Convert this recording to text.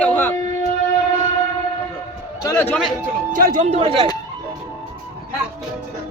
অভাব। চলো জমে, চল জম দৌড়ে যায়। হ্যাঁ।